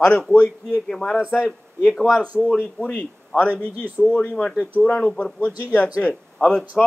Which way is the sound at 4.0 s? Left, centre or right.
Centre.